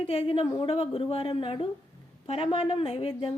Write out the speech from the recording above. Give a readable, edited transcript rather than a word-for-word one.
తేదీన మూడవ గురువారం నాడు పరమాన్నం నైవేద్యంగా.